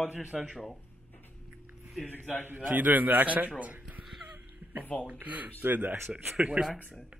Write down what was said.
Volunteer Central is exactly that. Can you do it in the accent? Central of volunteers. Do it in the accent. What accent?